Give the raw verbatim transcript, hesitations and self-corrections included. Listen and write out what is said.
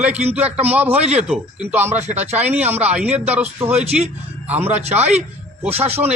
কিন্তু একটা মব হয়ে যেত, কিন্তু আমরা সেটা চাইনি। আমরা আইনের দ্বারস্থ হয়েছি। আমরা চাই প্রশাসন।